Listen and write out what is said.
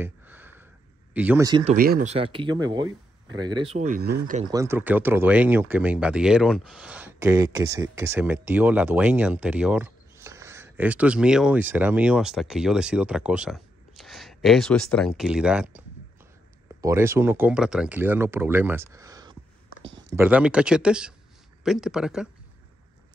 Y yo me siento bien, o sea, aquí yo me voy, regreso y nunca encuentro que otro dueño, que me invadieron, que se metió la dueña anterior. Esto es mío y será mío hasta que yo decida otra cosa. Eso es tranquilidad. Por eso uno compra tranquilidad, no problemas. ¿Verdad, mi cachetes? Vente para acá.